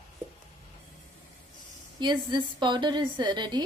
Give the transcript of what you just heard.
Yes, this powder is ready.